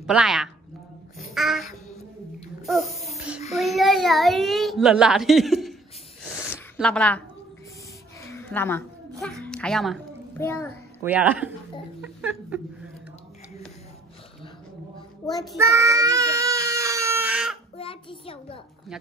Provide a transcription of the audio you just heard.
不辣呀？啊！哦，我要辣辣的，辣不辣？辣吗？还要吗？不要了。不要了。我要吃小的。我要吃小的。你要。